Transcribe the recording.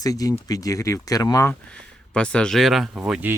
Сидінь, підігрів керма, пасажира, водія.